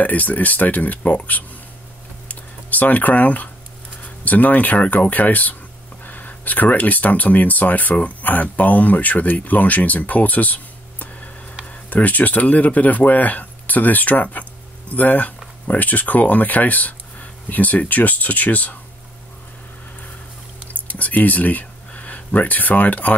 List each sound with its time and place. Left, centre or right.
0.0 s speech: left
2.2 s a sound: left
4.0 s speech: left
20.9 s speech: left